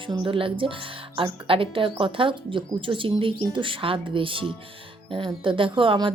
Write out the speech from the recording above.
সুন্দর লাগছে। আর আরেকটা কথা, যে কুচো চিংড়ি কিন্তু স্বাদ বেশি। তো দেখো আমার।